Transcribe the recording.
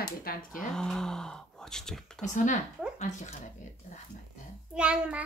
Ayt antga. 와, 진짜 예쁘다. Sona, antga qarab ayt. Rahmat.